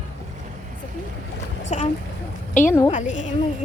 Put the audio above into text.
Saan? Ayan oh. Mali.